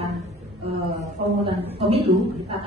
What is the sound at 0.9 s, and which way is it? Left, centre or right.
Speech, centre.